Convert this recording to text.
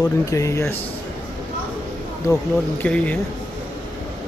इनके ही, यस, दो फ्लोर इनके ही हैं।